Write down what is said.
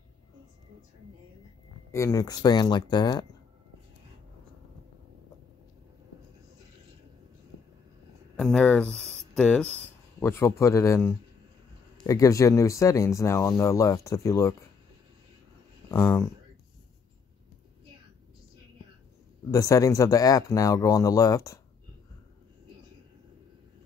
You can expand like that. And there's this, which will put it in. It gives you new settings now on the left if you look. The settings of the app now go on the left.